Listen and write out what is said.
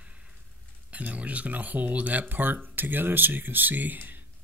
And then we're just going to hold that part together so you can see.